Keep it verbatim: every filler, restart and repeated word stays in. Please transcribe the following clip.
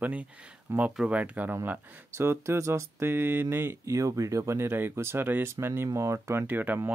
पनि म प्रोभाइड गरौँला। सो त्यो जस्तै नै यो भिडियो पनि रहेको छ र यसमा नि म ट्वेन्टीवटा।